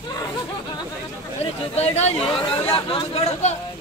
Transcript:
अरे चुप बैठो जी।